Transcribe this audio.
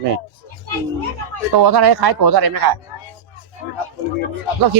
นี่ ตัวเท่าไหร่ ขายตัวเท่าไหร่ไหมคะ เราคิด